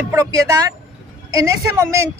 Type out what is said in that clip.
Propiedad en ese momento.